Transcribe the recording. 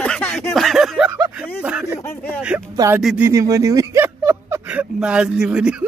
Party दिने पनि उही, माझ्ने पनि।